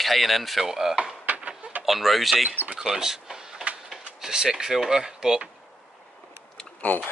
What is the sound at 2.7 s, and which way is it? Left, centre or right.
Speech, centre.